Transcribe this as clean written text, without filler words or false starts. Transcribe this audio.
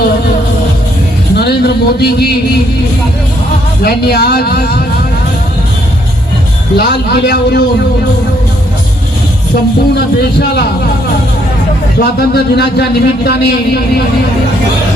नरेंद्र मोदीजी यांनी आज लाल किल्ल्यावरून संपूर्ण देशाला स्वातंत्र्य दिनाच्या निमित्ताने.